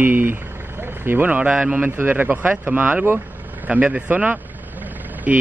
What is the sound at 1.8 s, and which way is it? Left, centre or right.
Speech, right.